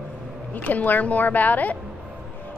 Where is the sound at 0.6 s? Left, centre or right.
Left.